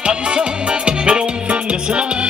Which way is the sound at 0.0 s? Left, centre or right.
Right.